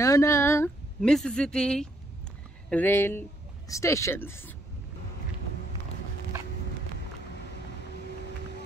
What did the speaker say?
Nona, Mississippi rail stations.